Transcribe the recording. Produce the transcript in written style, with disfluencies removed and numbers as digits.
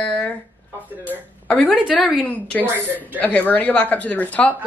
Off to dinner. Are we going to dinner? Or are we getting drinks? Drinks. Okay, we're going to go back up to the rooftop.